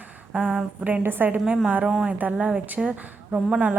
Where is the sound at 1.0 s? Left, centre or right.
Right.